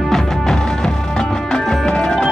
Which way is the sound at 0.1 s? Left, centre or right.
Centre.